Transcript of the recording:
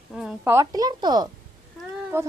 Power tiller তো।